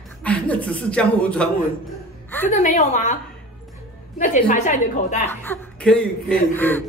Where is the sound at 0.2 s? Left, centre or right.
Centre.